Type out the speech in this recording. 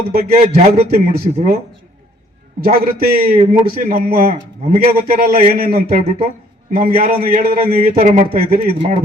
ಬಗ್ಗೆ ಜಾಗೃತಿ ಮೂಡಿಸಿದ್ರು. ಜಾಗೃತಿ ಮೂಡಿಸಿ ನಮಗೆ ಗೊತ್ತಿರಲ್ಲ ಏನೇನು ಅಂತ ಹೇಳ್ಬಿಟ್ಟು, ನಮ್ಗೆ ಯಾರನ್ನು ಹೇಳಿದ್ರೆ ನೀವು ಈ ಥರ ಮಾಡ್ತಾ ಇದ್ದೀರಿ, ಇದು.